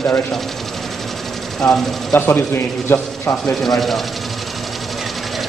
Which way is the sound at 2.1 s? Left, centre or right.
Left.